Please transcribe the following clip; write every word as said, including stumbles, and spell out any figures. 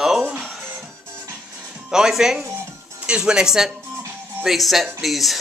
The only thing is when they sent they sent these.